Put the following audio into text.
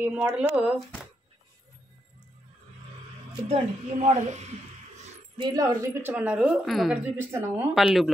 ఈ మోడలు ఇద్దండి. ఈ మోడల్ దీంట్లో ఒకటి చూపించమన్నారు, ఒకటి చూపిస్తున్నాము. పళ్ళు.